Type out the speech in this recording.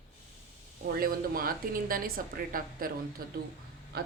ಒಳ್ಳೆ ಒಂದು ಮಾತಿನಿಂದಾನೇ ಸಪ್ರೇಟ್ ಆಗ್ತಾ ಇರುವಂಥದ್ದು.